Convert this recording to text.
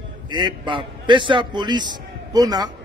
E bapesa police mpona.